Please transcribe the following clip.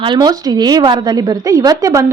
Almost ಇದೇ ವಾರದಲ್ಲಿ ಬರುತ್ತೆ. ಇವತ್ತೇ ಬಂದು.